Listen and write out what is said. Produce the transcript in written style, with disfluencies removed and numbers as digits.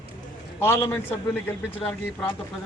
Parliament సభ్యుని గెలిపించడానికి ఈ ప్రాంత ప్రజలు.